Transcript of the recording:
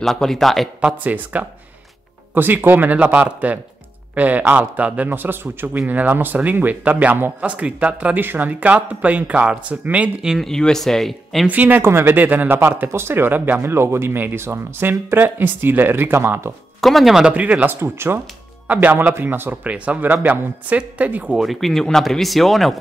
La qualità è pazzesca, così come nella parte alta del nostro astuccio, quindi nella nostra linguetta, abbiamo la scritta Traditionally Cut Playing Cards Made in USA. E infine, come vedete nella parte posteriore, abbiamo il logo di Madison, sempre in stile ricamato. Come andiamo ad aprire l'astuccio? Abbiamo la prima sorpresa, ovvero abbiamo un 7 di cuori, quindi una previsione o